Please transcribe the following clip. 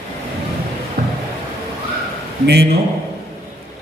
నేను.